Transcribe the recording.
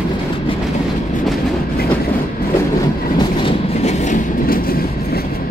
(no speech)